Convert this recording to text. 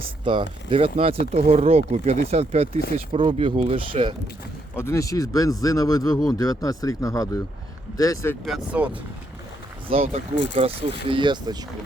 19-го року, 55 тисяч пробігу лише. 1,6 бензиновий двигун, 19 рік, нагадую. 10 500 за отаку красу фієсточку.